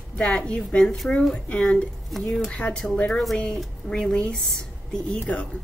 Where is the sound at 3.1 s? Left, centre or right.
Centre.